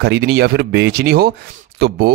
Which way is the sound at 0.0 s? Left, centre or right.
Right.